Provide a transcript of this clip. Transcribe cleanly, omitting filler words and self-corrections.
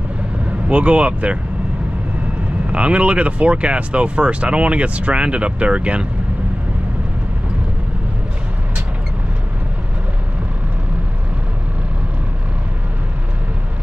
We'll go up there. I'm gonna look at the forecast though first. I don't want to get stranded up there again.